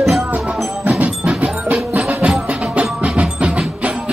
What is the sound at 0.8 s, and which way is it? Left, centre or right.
Music, right.